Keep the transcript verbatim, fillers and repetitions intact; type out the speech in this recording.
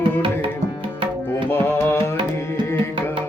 কুমারিকা।